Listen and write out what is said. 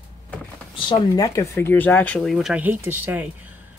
Some NECA figures, actually, which I hate to say.